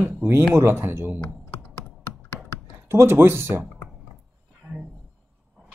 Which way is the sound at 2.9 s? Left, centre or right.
Right.